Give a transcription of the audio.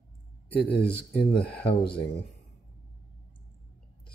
It is in the housing.